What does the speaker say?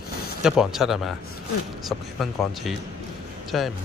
1磅7係咪啊？嗯。十幾蚊港紙，真係唔。